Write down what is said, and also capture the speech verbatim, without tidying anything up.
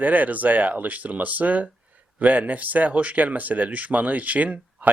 Rızaya alıştırması ve nefse hoş gelmese de düşmanı için.